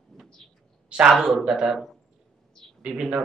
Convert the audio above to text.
साधुहरूका त विभिन्न।